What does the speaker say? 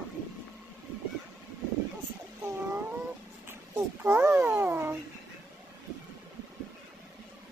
Tapos ito yung kape ko.